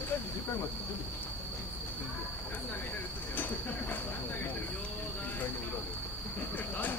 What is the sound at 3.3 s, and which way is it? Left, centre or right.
Train, left.